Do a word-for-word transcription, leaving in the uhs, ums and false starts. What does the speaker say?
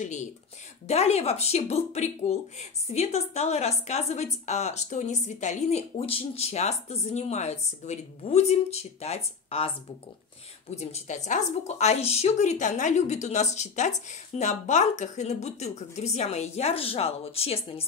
Жалеет. Далее вообще был прикол. Света стала рассказывать, что они с Виталиной очень часто занимаются. Говорит, будем читать азбуку. Будем читать азбуку. А еще, говорит, она любит у нас читать на банках и на бутылках. Друзья мои, я ржала, вот честно, не